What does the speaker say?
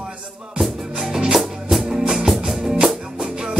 And we're